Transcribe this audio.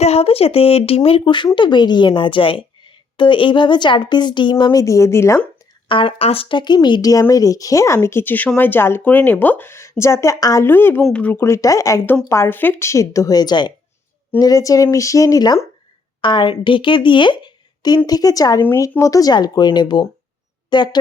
হবে যাতে ডিমের কুসুমটা বেরিয়ে না যায়। তো এইভাবে 4 পিস ডিম আমি দিয়ে দিলাম। আর আঁচটাকে মিডিয়ামে রেখে আমি কিছু সময় জাল করে নেব, যাতে আলু এবং ব্রোকলিটা একদম পারফেক্ট সিদ্ধ হয়ে যায়। নেড়ে চেড়ে মিশিয়ে নিলাম আর ঢেকে দিয়ে 3 থেকে 4 মিনিট মতো জাল করে নেব। তো একটা